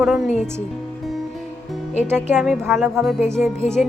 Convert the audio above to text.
ফোড়ন নিয়েছি। এটাকে আমি ভালোভাবে ভেজে ভেজে।